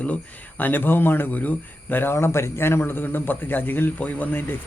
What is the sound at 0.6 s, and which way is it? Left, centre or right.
Speech, left.